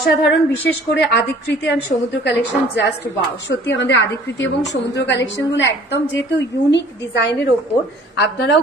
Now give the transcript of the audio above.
অসাধারণ, বিশেষ করে আদিকৃতি অ্যান্ড সমুদ্র collection just wow. সত্যি আমাদের আদিকৃতি এবং সমুদ্র কালেকশন গুলো একদম যেহেতু ইউনিক ডিজাইনের ওপর, আপনারাও।